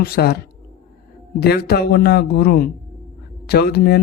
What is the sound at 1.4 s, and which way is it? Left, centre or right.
Speech, left.